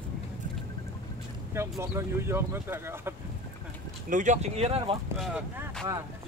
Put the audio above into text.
ខ្ញុំធ្លាប់នៅញូវយ៉កមកតែអត់ ញូវយ៉កចង្អៀតណាបង បាទ។